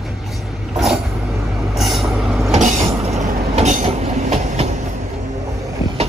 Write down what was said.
(no speech)